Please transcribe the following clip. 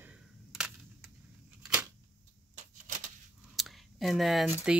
And then the